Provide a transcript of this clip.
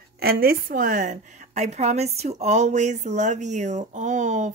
And this one, I promise to always love you. Oh,